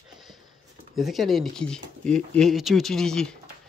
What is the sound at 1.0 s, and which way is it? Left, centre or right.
Speech, centre.